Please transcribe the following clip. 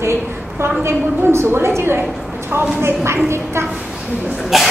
គេប្លន់គេមួយមួយមិនស្រួលទេជឿហ៎ឆោមគេបាញ់គេកាប់។